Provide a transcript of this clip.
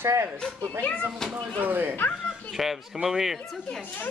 Travis, quit making some noise over there. Travis, come over here. It's okay.